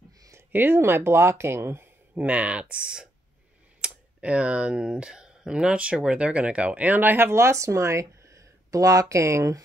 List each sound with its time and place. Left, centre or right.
0.5 s speech: right
2.1 s speech: right